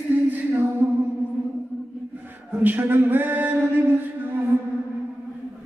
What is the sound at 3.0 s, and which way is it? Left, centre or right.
Singing, right.